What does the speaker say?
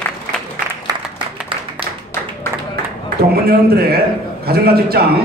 동문 여러분들의 가정과 직장.